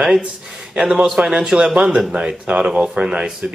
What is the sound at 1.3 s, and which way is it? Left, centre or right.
Speech, centre.